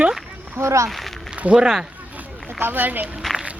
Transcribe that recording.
Гора. Гора. Така велика.